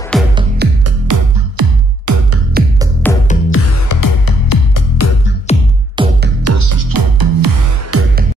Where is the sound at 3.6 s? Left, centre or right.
Left.